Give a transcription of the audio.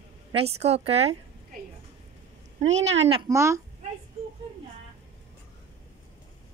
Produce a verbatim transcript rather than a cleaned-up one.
Rice cooker? Kaya? Ano hinahanap mo? Rice cooker nga.